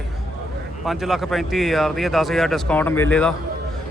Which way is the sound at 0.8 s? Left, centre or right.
Centre.